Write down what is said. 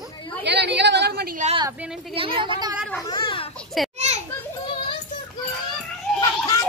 ஏன்னா நீங்க விளையாட மாட்டீங்களா? அப்படியே நின்னுட்டு. சரி.